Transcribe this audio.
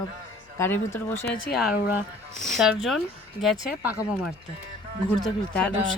গাড়ির ভিতরে বসে আছি, আর ওরা চারজন গেছে পাকামো মারতে, ঘুরতে ফিরতে। আর।